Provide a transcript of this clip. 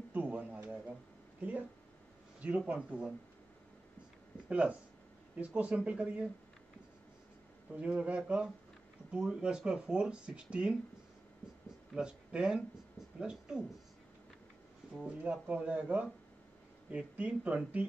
21 आ जाएगा। Clear? 0.21 plus इसको simple करिए तो ये हो जाएगा 2 का square 4, 16 plus 10 plus 2, तो ये आपका हो जाएगा 18 20।